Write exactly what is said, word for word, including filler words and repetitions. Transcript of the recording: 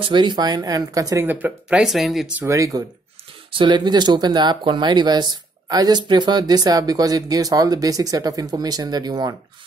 Very fine, and considering the pr- price range, it's very good. So let me just open the app called MyDevice. I just prefer this app because it gives all the basic set of information that you want.